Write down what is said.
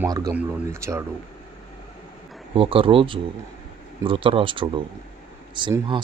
మార్గంలో నిలిచాడు. ఒకరోజు ధృతరాష్ట్రుడు సింహ.